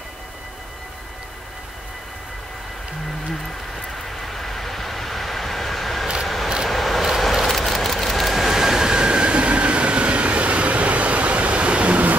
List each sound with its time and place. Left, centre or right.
4.3 s vehicle: centre; by 12.2 s right